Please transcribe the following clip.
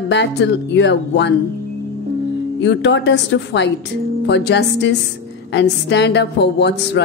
Battle you have won. You taught us to fight for justice and stand up for what's right.